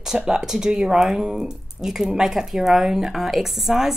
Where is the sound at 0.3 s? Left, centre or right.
Centre.